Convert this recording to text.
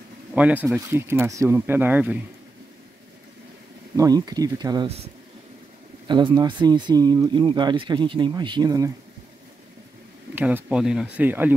Olha essa daqui que nasceu no pé da árvore. Não, é incrível que elas nascem assim em lugares que a gente nem imagina, né? Que elas podem nascer. Ali.